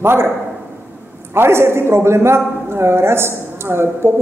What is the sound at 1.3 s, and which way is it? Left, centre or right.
A man's voice, right.